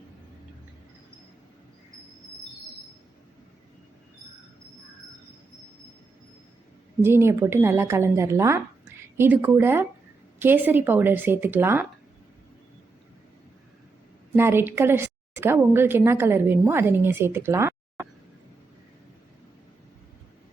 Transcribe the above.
ஜீனியை போட்டு நல்லா கலந்துடலாம். இது கூட கேசரி பவுடர் சேர்த்துக்கலாம். நான் ரெட் கலர், உங்களுக்கு என்ன கலர் வேணுமோ அதை நீங்கள் சேர்த்துக்கலாம்.